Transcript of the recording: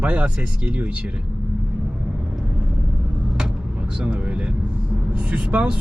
Bayağı ses geliyor içeri. Baksana böyle. Süspansiyon.